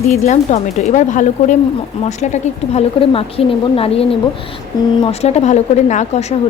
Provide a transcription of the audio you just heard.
দিয়ে দিলাম টমেটো। এবার ভালো করে মশলাটাকে একটু ভালো করে মাখিয়ে নেব, নাড়িয়ে নেব। মশলাটা ভালো করে না কষা হলে।